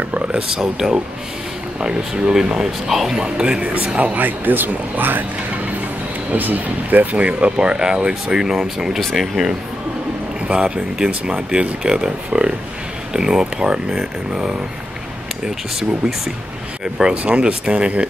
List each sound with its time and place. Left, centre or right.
0.5 s speech: centre
3.3 s speech: centre; by 5.2 s right
6.3 s speech: right; by 9.5 s centre
10.5 s speech: right
16.8 s speech: centre